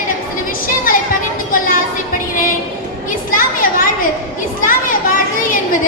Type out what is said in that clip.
சில விஷயங்களை பகிர்ந்து கொள்ள ஆசைப்படுகிறேன். இஸ்லாமிய வாழ்வு என்பது.